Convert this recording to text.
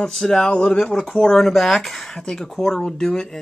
Balance it out a little bit with a quarter on the back. I think a quarter will do it.